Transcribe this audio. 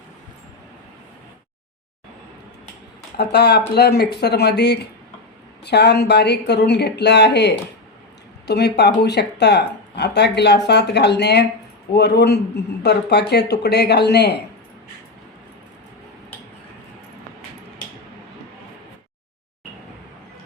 आता आपलं मिक्सरमध्ये छान बारीक करून घेतलं आहे, तुम्ही पाहू शकता. आता ग्लासात घालणे, वरून बर्फाचे तुकडे घालणे.